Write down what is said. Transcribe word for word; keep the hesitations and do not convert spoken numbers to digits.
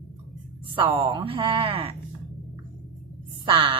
สองห้า สาม